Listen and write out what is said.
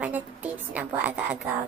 Mana tips nak buat agar-agar.